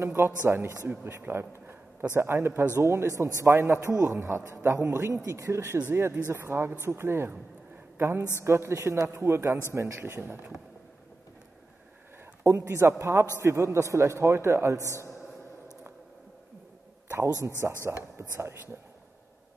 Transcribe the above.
Gottsein nichts übrig bleibt, dass er eine Person ist und zwei Naturen hat. Darum ringt die Kirche sehr, diese Frage zu klären. Ganz göttliche Natur, ganz menschliche Natur. Und dieser Papst, wir würden das vielleicht heute als Tausendsassa bezeichnen.